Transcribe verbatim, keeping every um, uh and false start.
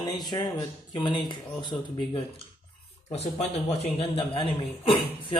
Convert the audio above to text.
Nature, but human nature also to be good. What's the point of watching Gundam anime if you